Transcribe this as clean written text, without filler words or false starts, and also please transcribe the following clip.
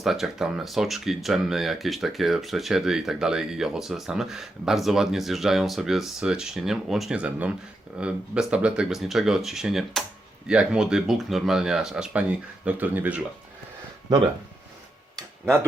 Postaciach tam soczki, dżemy, jakieś takie przeciery i tak dalej i owoce same. Bardzo ładnie zjeżdżają sobie z ciśnieniem, łącznie ze mną. Bez tabletek, bez niczego, ciśnienie jak młody Bóg normalnie, aż pani doktor nie wierzyła. Dobra. Na